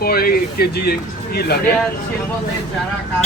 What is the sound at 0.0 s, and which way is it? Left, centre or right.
Speech, left.